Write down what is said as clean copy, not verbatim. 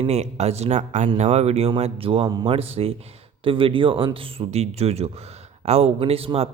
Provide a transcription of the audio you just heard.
આજના આ નવા વિડીયોમાં જોવા મળશે, તો વિડીયો અંત સુધી જોજો. આ 19મા.